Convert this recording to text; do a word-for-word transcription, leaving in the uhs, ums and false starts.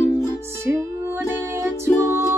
Soon it will.